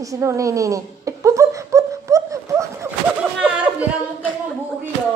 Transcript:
Di sini nih. Put put put put put. Ngarep ya mungkin mburi yo.